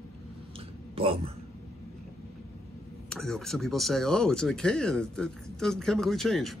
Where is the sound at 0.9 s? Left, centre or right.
Centre.